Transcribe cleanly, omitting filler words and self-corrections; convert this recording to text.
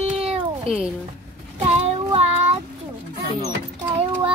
Filho. Caiu. Filho. Caiu.